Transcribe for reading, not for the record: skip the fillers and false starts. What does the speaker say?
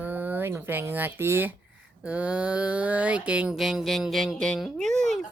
ย หนูแปรงเหงือกติ เอ้ย เก่ง เก่ง เก่ง เก่ง เก่ง เอ้ย